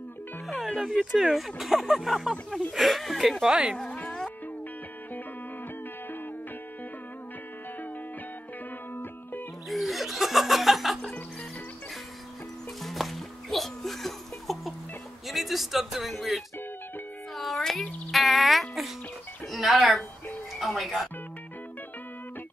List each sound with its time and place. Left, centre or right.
0.5 s speech: centre
3.4 s speech: centre
3.9 s music: left
9.7 s snicker: centre
12.8 s music: centre
15.2 s a sound: centre
18.1 s music: centre